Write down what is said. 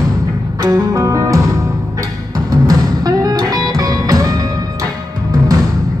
(no speech)